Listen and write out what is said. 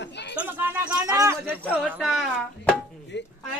तुम गाना गाना। अरे मुझे छोटा।